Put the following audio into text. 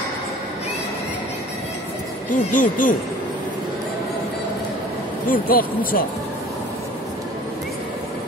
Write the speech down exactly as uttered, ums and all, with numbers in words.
Dur, dur, dur. Dur, qalx Musa.